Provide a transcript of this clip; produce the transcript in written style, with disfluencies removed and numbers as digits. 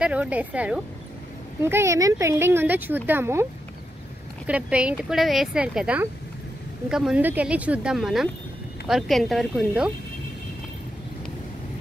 Road వేశారు. ఇంకా ఏమేం పెండింగ్ ఉందో చూద్దాము. ఇక్కడ పెయింట్ కూడా వేశారు కదా, ఇంకా ముందుకెళ్ళి చూద్దాం మనం వర్క్ ఎంతవరకు ఉందో.